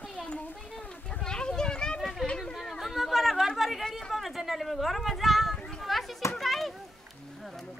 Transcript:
घरभरि गरी पाउन। घरमा जा।